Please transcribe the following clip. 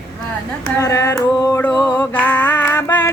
One રોડો ગાબડા.